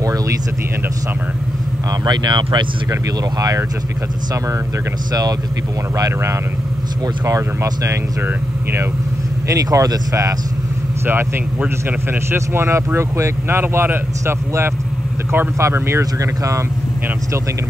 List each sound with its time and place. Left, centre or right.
2.0 s speech: right
2.9 s speech: right
5.9 s speech: right
9.5 s speech: right
12.1 s speech: right